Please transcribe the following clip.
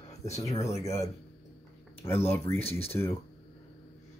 This is really good. I love Reese's too.